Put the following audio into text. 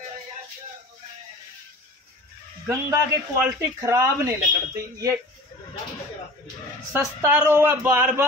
गंगा की क्वालिटी खराब नहीं लगती, ये सस्ता रो है बार बार।